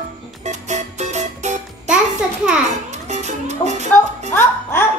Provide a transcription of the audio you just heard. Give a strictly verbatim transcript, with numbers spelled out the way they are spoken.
That's a cat. Oh, oh, oh, oh.